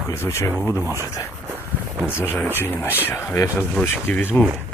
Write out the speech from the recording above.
Звичайно, будемо жити, незважаючи ні на що. А я зараз грошики візьму.